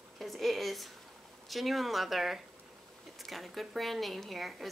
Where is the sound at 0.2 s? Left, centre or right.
Centre.